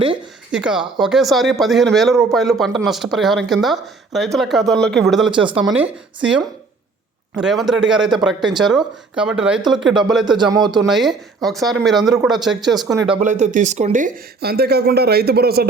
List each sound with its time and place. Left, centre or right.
0.5 s speech: centre
7.3 s speech: centre
10.3 s a man's voice: centre
10.8 s speech: centre
13.1 s speech: right